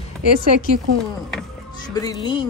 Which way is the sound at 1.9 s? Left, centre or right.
Centre.